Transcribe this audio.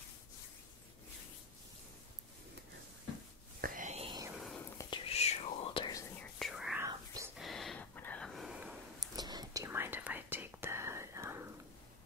Okay, get your shoulders and your traps. I'm gonna. Do you mind if I take the?